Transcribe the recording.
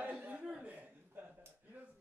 The internet. He doesn't.